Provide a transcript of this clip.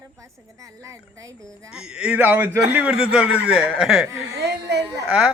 பசங்க நல்லா இருந்தா இதுதான். இது அவன் சொல்லி கொடுத்து சொல்றது. இல்ல இல்ல. ஆ?